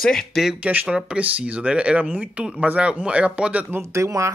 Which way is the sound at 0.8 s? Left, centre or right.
Centre.